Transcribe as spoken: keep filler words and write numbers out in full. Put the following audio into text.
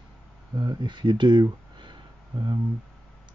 Uh, if you do um,